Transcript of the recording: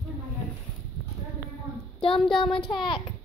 Dum Dum attack!